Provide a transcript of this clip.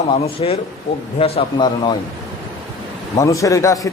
মানুষের অভ্যাস আপনার নয়, মানুষের এটা।